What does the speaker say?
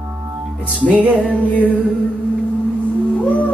It's me and you.